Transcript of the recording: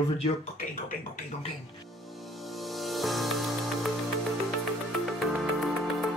Video cooking, cooking, cooking, cooking.